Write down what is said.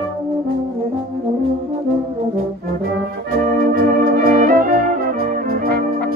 (no speech)